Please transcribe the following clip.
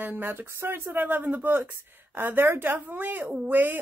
And magic swords that I love in the books. There are definitely way